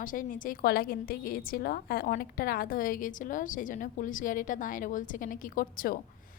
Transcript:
মশাই নিচেই কলা কিনতে গিয়েছিল, আর অনেকটা রাত হয়ে গিয়েছিলো, সেই জন্য পুলিশ গাড়িটা দাঁড়িয়ে বলছে এখানে কী করছো?